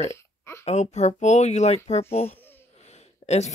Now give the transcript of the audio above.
Oh, purple? You like purple? It's